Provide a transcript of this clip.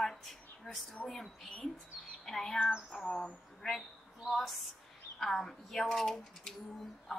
Rustoleum paint, and I have red gloss, yellow, blue,